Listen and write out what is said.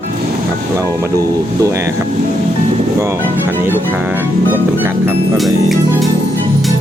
ครับเรามาดูตู้แอร์ครับ ก็คันนี้ลูกค้างบจำกัดครับก็เลย